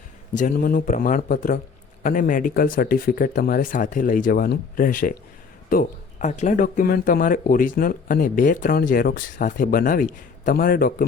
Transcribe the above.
જન્મનું પ્રમાણપત્ર અને medical certificate તમારે સાથે લઈ જવાનું રહેશે. તો આટલા ડોક્યુમેન્ટ તમારે ઓરિજિનલ અને બે ત્રણ ઝેરોક્સ સાથે બનાવી તમારે ડોક્યુમેન્ટ.